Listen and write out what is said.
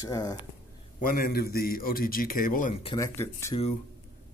One end of the OTG cable and connect it to